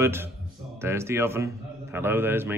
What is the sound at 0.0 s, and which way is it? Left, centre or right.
A man's voice, centre.